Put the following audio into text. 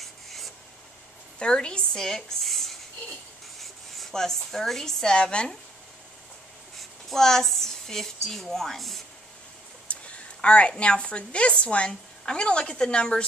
36 plus 37 plus 51. All right, now for this one, I'm going to look at the numbers.